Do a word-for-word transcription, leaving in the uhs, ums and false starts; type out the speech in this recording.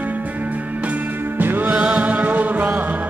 You are all right.